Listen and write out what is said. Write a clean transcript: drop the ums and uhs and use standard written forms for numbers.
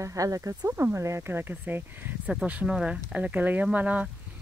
Alaka Satoshonora, Alaka.